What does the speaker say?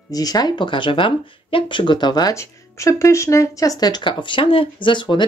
Dzisiaj pokażę Wam, jak przygotować przepyszne ciasteczka owsiane ze słonecznikiem.